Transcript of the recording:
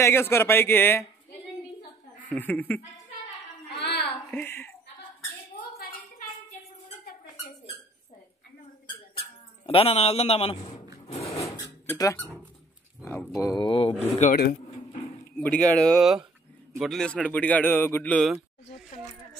ఎగేసుకోరా పైకి. రానా వెళ్దాం మనం ఇట్రా. అబ్బో బుడిగాడు బుడిగాడు గుడ్లు తీసుకున్నాడు. బుడిగాడు గుడ్లు.